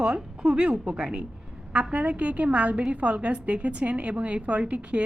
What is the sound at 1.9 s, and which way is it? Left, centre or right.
A woman's voice, right.